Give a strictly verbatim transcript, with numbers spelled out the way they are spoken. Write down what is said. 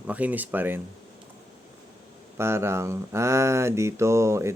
Makinis pa rin. Parang, ah, dito.